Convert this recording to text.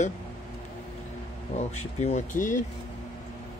Ó, o chip 1 aqui.